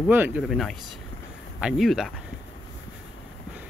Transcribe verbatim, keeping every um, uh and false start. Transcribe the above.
Weren't going to be nice. I knew that.